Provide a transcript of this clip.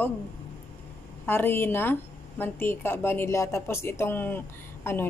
Harina, mantika, vanilla, tapos itong ano,